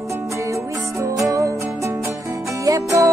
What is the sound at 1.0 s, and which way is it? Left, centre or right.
Music, right.